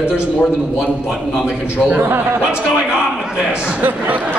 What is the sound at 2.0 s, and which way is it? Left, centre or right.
Speech, right.